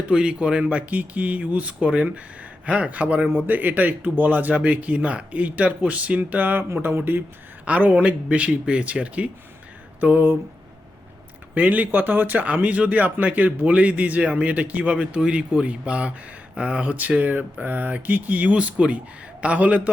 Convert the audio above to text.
তৈরি করেন বা কি কি ইউজ করেন, হ্যাঁ, খাবারের মধ্যে, এটা একটু বলা যাবে কি না? এইটার কোশ্চিনটা মোটামুটি আরও অনেক বেশি পেয়েছি আর কি। তো মেইনলি কথা হচ্ছে, আমি যদি আপনাকে বলেই দিই যে আমি এটা কিভাবে তৈরি করি বা হচ্ছে কি কি ইউজ করি, তাহলে তো